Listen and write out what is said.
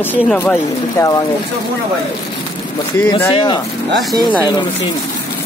Machine है भाई, दिखावांगे। Machine है। मशीन है। मशीन।